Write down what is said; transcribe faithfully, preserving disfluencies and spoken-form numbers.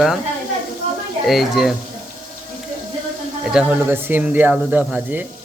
এই যে এটা হলো সিম দিয়ে আলু দেওয়া ভাজি।